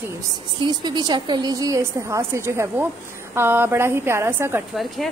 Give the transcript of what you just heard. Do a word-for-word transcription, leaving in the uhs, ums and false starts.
Sleeves sleeves पे भी check कर लीजिए, इस तरह से जो है वो आ, बड़ा ही प्यारा सा कटवर्क है।